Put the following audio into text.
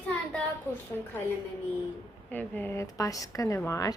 Bir tane daha kurşun kalem Emin. Evet, başka ne var?